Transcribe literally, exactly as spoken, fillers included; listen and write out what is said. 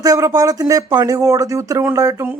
തേവര പാലത്തിന്റെ പണി കോടതി ഉത്തരവുണ്ടായിട്ടും.